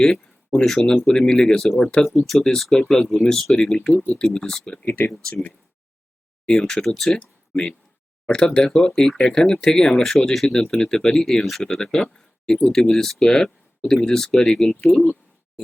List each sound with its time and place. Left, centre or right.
1.0 s speech: centre
6.6 s speech: centre
7.2 s a sound: centre
8.3 s speech: centre